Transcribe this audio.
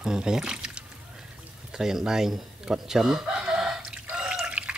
ឃើញទេត្រីអណ្ដែងគាត់ចិញ្ចឹម។